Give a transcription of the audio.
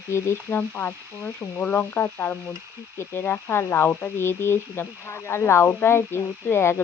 দিয়ে দিয়েছিলাম 5 ফোড়ন শুকনো লঙ্কা, তার মধ্যে কেটে রাখা লাউটা দিয়ে দিয়েছিলাম। আর লাউটা যেহেতু এক।